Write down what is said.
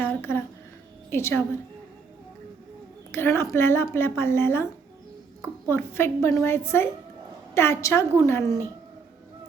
करा याच्यावर, कारण आपल्याला आपल्या पाल्याला खूप परफेक्ट बनवायचं आहे त्याच्या गुणांनी.